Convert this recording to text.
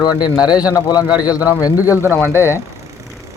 నరేష్ అన్న పొలం కాడికి వెళ్తున్నాం. ఎందుకు వెళ్తున్నాం అంటే